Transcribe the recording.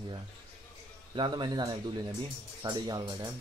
गया। फिलहाल तो मैंने जाना है दूध लेने अभी 11:30 का टाइम।